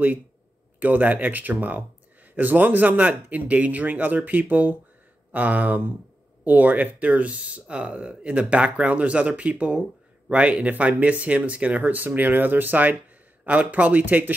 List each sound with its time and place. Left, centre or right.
0.7 s speech: right